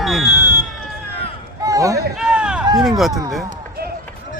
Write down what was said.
인. 어? 인인 것 같은데?